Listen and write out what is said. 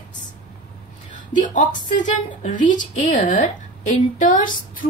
The oxygen rich air enters through.